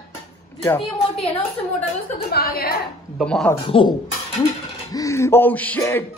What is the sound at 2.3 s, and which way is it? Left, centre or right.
Speech, left.